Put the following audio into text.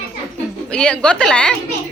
ಗೊತ್ತಿಲ್ಲ.